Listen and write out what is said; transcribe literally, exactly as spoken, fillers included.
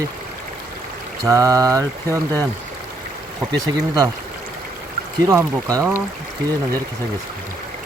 잘 표현된 고삐석입니다. 뒤로 한번 볼까요? 뒤에는 이렇게 생겼습니다.